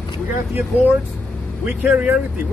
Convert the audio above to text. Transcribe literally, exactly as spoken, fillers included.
We got the Accords. We carry everything.